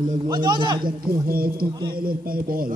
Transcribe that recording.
দেখা যাক কি হয়। তুফাইলের পায়ে বল।